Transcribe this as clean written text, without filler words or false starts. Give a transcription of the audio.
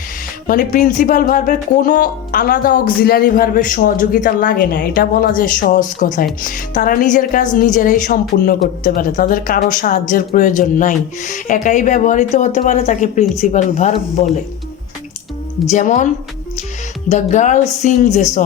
মানে প্রিন্সিপাল ভার্বের কোনো আলাদা অক্সিলারি ভার্বের সহযোগিতা লাগে না, এটা বলা যায় সহজ কথায়। তারা নিজের কাজ নিজেরাই সম্পূর্ণ করতে পারে, তাদের কারো সাহায্যের প্রয়োজন নাই, একাই ব্যবহৃত হতে পারে, তাকে প্রিন্সিপাল ভার্ব বলে। যেমন, the girl sings a song.